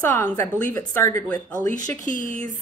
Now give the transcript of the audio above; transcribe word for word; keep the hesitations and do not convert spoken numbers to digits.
Songs. I believe it started with Alicia Keys.